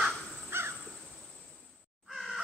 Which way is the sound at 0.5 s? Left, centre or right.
Right.